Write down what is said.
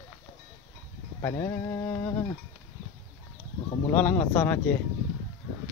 Pais na, qhov mus loj leeb los txog no ces.